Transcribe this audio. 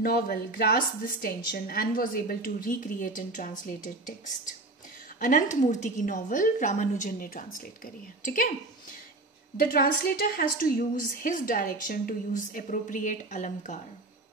Novel grasped this tension and was able to recreate in translated text. Anant Murthy की novel Ramanujan ने translate करी है, ठीक है। The translator has to use his direction to use appropriate alankar.